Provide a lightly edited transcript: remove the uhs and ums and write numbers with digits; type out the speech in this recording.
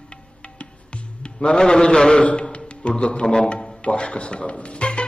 Mənə belə gəlir, burada tamam başqa səbəblər.